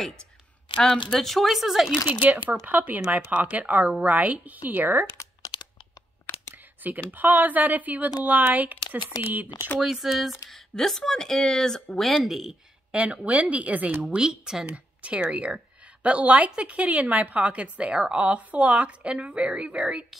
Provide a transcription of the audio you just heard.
The choices that you could get for Puppy in My Pocket are right here. So you can pause that if you would like to see the choices. This one is Wendy, and Wendy is a Wheaten Terrier. But like the kitty in my pockets, they are all flocked and very, very